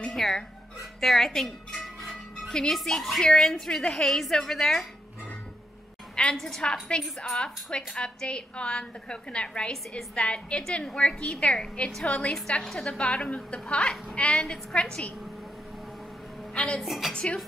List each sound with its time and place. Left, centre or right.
0.1 s speech: centre
1.0 s music: centre
2.7 s a woman's voice: centre
6.3 s a woman's voice: centre
16.5 s a woman's voice: left
16.8 s speech: centre
17.1 s a woman's voice: left